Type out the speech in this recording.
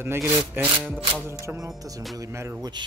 The negative and the positive terminal, doesn't really matter which.